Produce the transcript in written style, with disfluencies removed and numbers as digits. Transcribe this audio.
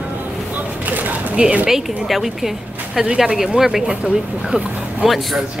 Getting bacon that we can, because we got to get more bacon so we can cook once.